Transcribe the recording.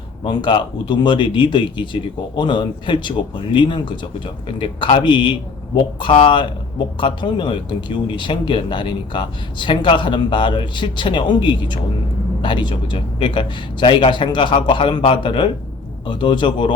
뭔가 우두머리 리더의 기질이고 오는 펼치고 벌리는 거죠. 그죠? 근데 갑이 목화 통명의 어떤 기운이 생기는 날이니까 생각하는 바를 실천에 옮기기 좋은 날이죠. 그죠? 그러니까 자기가 생각하고 하는 바들을 의도적으로.